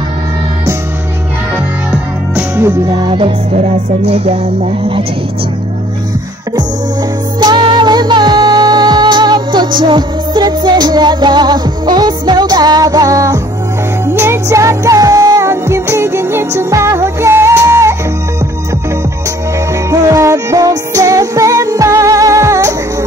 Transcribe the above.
Jediná vec, ktorá sa nedá nahradiť. Stále mám to, čo srdce hľadá, úsmev dáva. Nečakám, kým príde niečo náhodne, lebo v sebe mám.